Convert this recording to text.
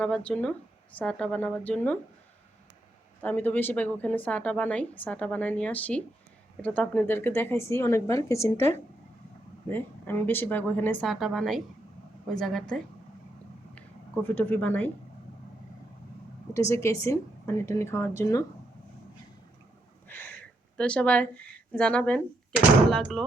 বানাবার জন্য, চাটা বানাবার জন্য। তো আমি তো বেশিরভাগ ওখানে চাটা বানাই নিয়ে আসি। এটা তো আপনাদেরকে দেখাইছি অনেকবার কিচেনটা। আমি বেশিরভাগ ওখানে চাটা বানাই, ওই জায়গাতে কফি টফি বানাই। এটা হচ্ছে কেসিন পানি টানি খাওয়ার জন্য। তো সবাই জানাবেন কেমন লাগলো।